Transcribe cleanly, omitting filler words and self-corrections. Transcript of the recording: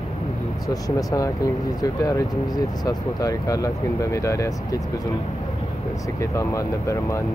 3000 መሰናክል እንግዲህ ኢትዮጵያ ረጅም ጊዜ የተሳትፎ ታሪክ አላት፣ ግን በሜዳሊያ ስኬት ብዙም ስኬታማ አልነበረም።